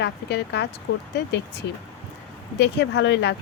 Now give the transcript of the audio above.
গ্রাফিকের কাজ করতে দেখছি, দেখে ভালোই লাগছে।